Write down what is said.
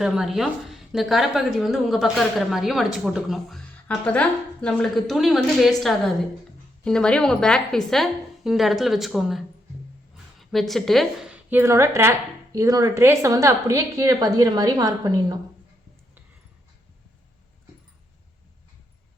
மாதிரியும் இந்த கரைப்பகுதி வந்து உங்கள் பக்கம் இருக்கிற மாதிரியும் மடித்து போட்டுக்கணும். அப்போ தான் நம்மளுக்கு துணி வந்து வேஸ்ட் ஆகாது. இந்த மாதிரி உங்கள் பேக் பீஸை இந்த இடத்துல வச்சுக்கோங்க. வச்சுட்டு இதனோட ட்ரேஸை வந்து அப்படியே கீழே பதிகிற மாதிரி மார்க் பண்ணிடணும்.